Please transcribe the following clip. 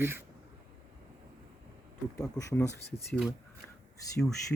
Тут також у нас все ціле. Всі.